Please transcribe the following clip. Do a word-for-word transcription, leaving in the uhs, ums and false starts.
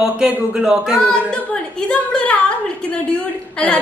Okay Google, okay Google. അതുപോലെ ഇത് നമ്മളൊരാളെ വിളിക്കുന്ന ഡ്യൂഡ് അല്ല.